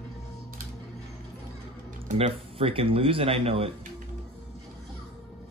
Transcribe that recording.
I'm gonna freaking lose and I know it.